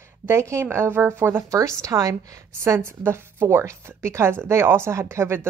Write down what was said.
They came over for the first time since the 4th because they also had COVID.